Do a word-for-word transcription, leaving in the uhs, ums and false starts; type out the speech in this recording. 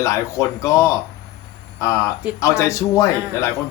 หลายๆคนก็ อ่า ติดตาม เอาใจช่วย อ่า หลายๆคน